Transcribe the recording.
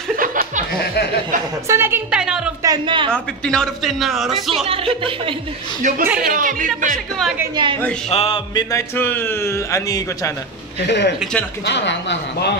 So naging 10 out of 10 na. Ah, 15 out of 10 na. 알았어. 15 out of 10. 여보세요, Kanina pa siya gumaganyan. Midnight 술 아니 괜찮아. 괜찮아, 괜찮아.